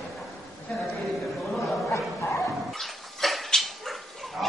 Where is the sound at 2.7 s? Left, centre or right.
Centre.